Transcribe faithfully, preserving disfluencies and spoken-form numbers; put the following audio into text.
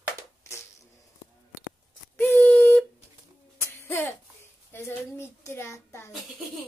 Pip. Eso es mi tratado.